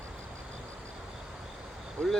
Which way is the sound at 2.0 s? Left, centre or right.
Left.